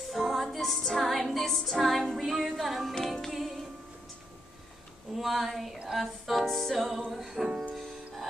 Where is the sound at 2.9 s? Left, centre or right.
Centre.